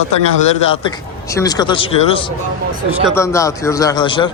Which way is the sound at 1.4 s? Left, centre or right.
Centre.